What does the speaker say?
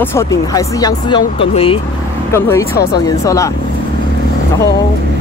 车顶还是一样是用跟回车身颜色啦，然后。